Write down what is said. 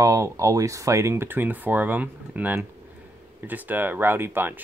All always fighting between the four of them, and then they're just a rowdy bunch.